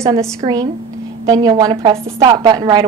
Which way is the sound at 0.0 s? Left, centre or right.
Centre.